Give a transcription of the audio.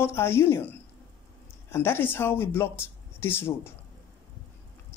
Our union. And that is how we blocked this road.